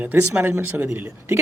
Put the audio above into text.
आहेत, risk management सगळं दिलेलं आहे, ठीक आहे.